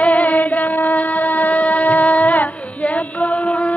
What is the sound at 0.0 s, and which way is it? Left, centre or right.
Mantra, left.